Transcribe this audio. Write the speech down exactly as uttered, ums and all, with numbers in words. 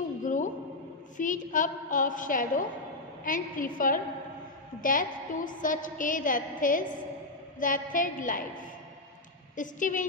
Grew fed up of shadow and preferred death to such a wretched, wretched life. Steven.